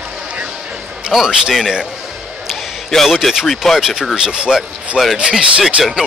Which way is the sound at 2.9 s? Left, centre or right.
Centre.